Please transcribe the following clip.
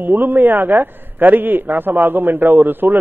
முழுமையாக கருகி நாசமாகும் என்ற ஒரு சூழல்.